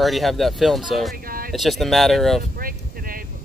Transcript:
Already have that film, so it's just a matter of.